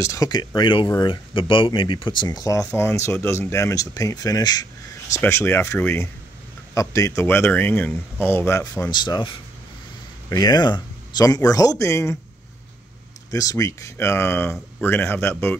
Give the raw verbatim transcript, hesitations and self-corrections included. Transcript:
Just hook it right over the boat, maybe put some cloth on so it doesn't damage the paint finish, especially after we update the weathering and all of that fun stuff. But yeah, so I'm, we're hoping this week uh, we're gonna have that boat.